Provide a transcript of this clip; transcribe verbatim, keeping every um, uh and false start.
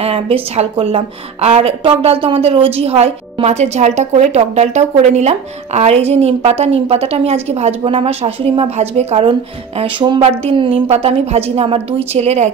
বেশ ঝাল করলাম। আর টক ডাল তো আমাদের রোজই হয়, মাছের ঝালটা করে টক ডালটাও করে নিলাম। আর এই যে নিম পাতা, নিম পাতাটা আমি আজকে ভাজবো না, আমার শাশুড়ি মা ভাজবে, কারণ সোমবার দিন নিম পাতা আমি ভাজি না, আমার দুই ছেলের এক।